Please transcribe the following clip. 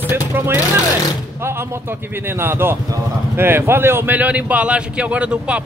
Cedo pra amanhã, né, velho? Ó a motoca envenenada, ó. É, valeu, melhor embalagem aqui agora do Papai.